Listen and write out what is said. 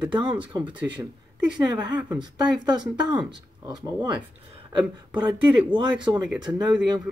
The dance competition. This never happens. Dave doesn't dance. Ask my wife. But I did it. Why? Because I want to get to know the young people.